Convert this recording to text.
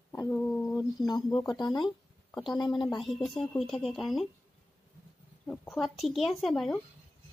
আৰু নখবোৰ কটা নাই, কটা নাই মানে বাঢ়ি গৈছে শুই থাকে কাৰণে। খোৱাত ঠিকেই আছে বাৰু।